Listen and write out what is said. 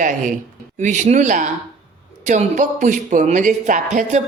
आहे. विष्णूला चंपक पुष्प म्हणजे चाफ्याचं.